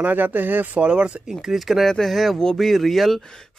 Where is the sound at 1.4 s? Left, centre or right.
Centre.